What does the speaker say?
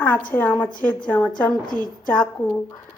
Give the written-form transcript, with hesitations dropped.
આ છે આમાં છે જ આમાં ચમચી, ચાકુ.